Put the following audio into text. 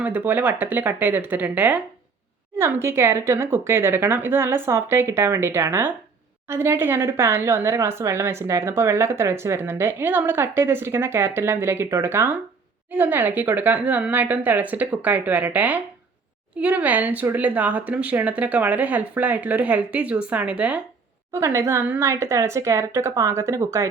ഇതുപോലെ വട്ടത്തിൽ കട്ട് ചെയ്തെടുത്തിട്ടുണ്ട്. നമുക്ക് ഈ ക്യാരറ്റ് ഒന്ന് കുക്ക് ചെയ്തെടുക്കണം. ഇത് നല്ല സോഫ്റ്റായി കിട്ടാൻ വേണ്ടിയിട്ടാണ്. അതിനായിട്ട് ഞാനൊരു പാനിൽ 1.5 ഗ്ലാസ് വെള്ളം വെച്ചിട്ടുണ്ടായിരുന്നു. അപ്പോൾ വെള്ളമൊക്കെ തിളച്ച് വരുന്നുണ്ട്. ഇനി നമ്മൾ കട്ട് ചെയ്ത് വെച്ചിരിക്കുന്ന ക്യാരറ്റെല്ലാം ഇതിലേക്ക് ഇട്ട് കൊടുക്കാം. ഇതൊന്ന് ഇളക്കി കൊടുക്കാം. ഇത് നന്നായിട്ടൊന്ന് തിളച്ചിട്ട് കുക്കായിട്ട് വരട്ടെ. ഈ ഒരു വേനൽ ചൂടിൽ ദാഹത്തിനും ക്ഷീണത്തിനൊക്കെ വളരെ ഹെൽപ്ഫുൾ ആയിട്ടുള്ളൊരു ഹെൽത്തി ജ്യൂസാണിത്. ഇപ്പോൾ കണ്ടോ, ഇത് നന്നായിട്ട് തിളച്ച് ക്യാരറ്റൊക്കെ പാകത്തിന് കുക്കായി.